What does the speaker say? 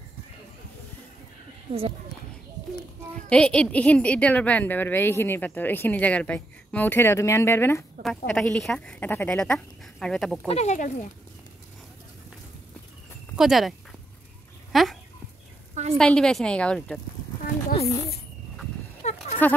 এইখিনি এইডালৰ পৰাই আনিব পাৰিবা, এইখিনি পাতৰ এইখিনি জেগাৰ পৰাই। মই উঠাই দিওঁ, তুমি আনিব পাৰিবা না? এটা শিলিখা, এটা ভেদাইলতা আৰু এটা বকুল। ক'ত যা তই? হা, ষ্টাইল দিবা আহিছে নেকি গাঁৱৰ ভিতৰত?